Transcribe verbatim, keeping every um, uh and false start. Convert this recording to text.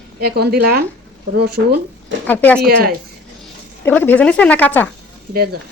এখন দিলাম রসুন আর পেঁয়াজ কুচি। পেঁয়াজ। এগুলো কি ভেজে নিছেন না কাঁচা? ভেজা।